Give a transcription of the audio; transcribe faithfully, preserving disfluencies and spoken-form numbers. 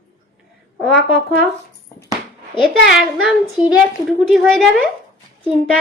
অ আ ক খ। এটা একদম ছিঁড়ে কুটিকুটি হয়ে যাবে, চিন্তা।